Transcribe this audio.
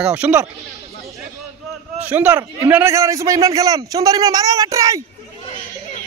সুন্দর সুন্দর ইমরানের খেলান, ইসুফ ইমরান খেলান, সুন্দর ইমরান মারো ট্রাই।